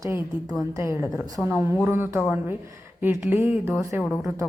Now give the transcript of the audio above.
ಇದ್ದಿದ್ದು ಅಂತ ಹೇಳಿದ್ರು. ಸೊ ನಾವು ಮೂರೂ ತೊಗೊಂಡ್ವಿ, ಇಡ್ಲಿ, ದೋಸೆ ಹುಡುಗರು.